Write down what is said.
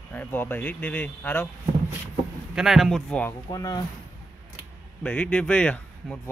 Đấy, vỏ 7XDV. À đâu, cái này là một vỏ của con 7XDV à, một vỏ.